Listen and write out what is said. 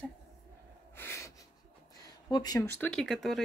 В общем, штуки, которые